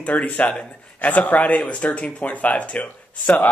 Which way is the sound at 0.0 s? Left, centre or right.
Left.